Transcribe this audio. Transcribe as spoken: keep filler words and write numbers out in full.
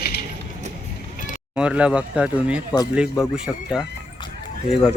समोरला बघता तुम्ही, पब्लिक बघू शकता. हे बघा.